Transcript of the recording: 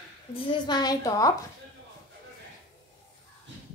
This is my top.